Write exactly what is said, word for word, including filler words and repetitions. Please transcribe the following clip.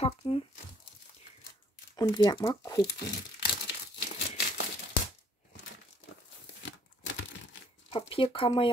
Packen und werde mal gucken. Papier kann man ja.